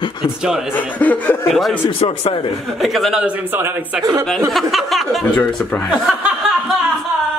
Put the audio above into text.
It's Jonah, isn't it? Why do you seem so excited? Because I know there's going to be someone having sex on the bed. Enjoy your surprise.